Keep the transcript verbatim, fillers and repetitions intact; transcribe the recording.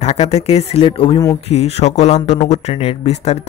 ঢাকা থেকে সিলেট অভিমুখী সকল আন্তনগর ট্রেনের বিস্তারিত।